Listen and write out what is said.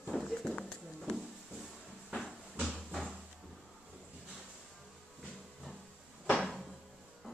Different.